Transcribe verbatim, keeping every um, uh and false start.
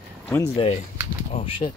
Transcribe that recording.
Wednesday. Oh shit.